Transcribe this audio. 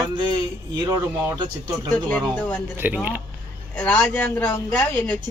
வந்து ஈரோடு மாவட்டம் சித்தோட்டிலிருந்து வரோம். வந்திருக்கோம். ராஜாங்கிறவங்க எங்க.